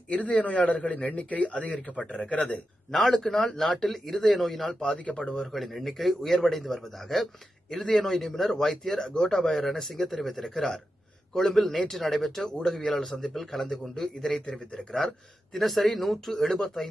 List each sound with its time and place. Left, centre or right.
0.1 s a man's voice: left
2.0 s a man's voice: left
2.9 s a man's voice: centre
4.9 s a man's voice: left
5.4 s a man's voice: centre
10.5 s a man's voice: left
11.3 s a man's voice: centre
14.7 s a man's voice: left
15.5 s a man's voice: centre